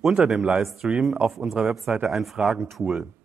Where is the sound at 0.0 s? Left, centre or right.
Centre.